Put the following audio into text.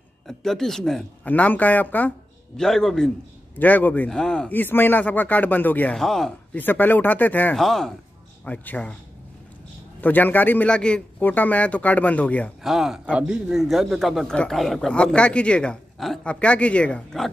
33 में। नाम क्या है आपका? जय गोविंद। जय गोविंद। हाँ। इस महीना सबका कार्ड बंद हो गया है? हाँ। इससे पहले उठाते थे? हाँ। अच्छा, तो जानकारी मिला कि कोटा में आया तो कार्ड बंद हो गया। हाँ, अभी गए तो आप क्या कीजिएगा? आप क्या कीजिएगा?